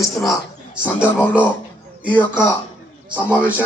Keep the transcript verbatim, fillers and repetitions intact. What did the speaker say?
చేస్తున్న సందర్భంలో ఈ యొక్క సమావేశం.